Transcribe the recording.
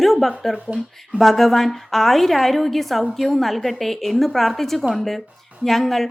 ഭക്തർക്കും ഭഗവാൻ ആയുരാരോഗ്യ സൗഖ്യവും നൽകട്ടെ എന്ന് പ്രാർത്ഥിച്ചുകൊണ്ട് ഞങ്ങൾ.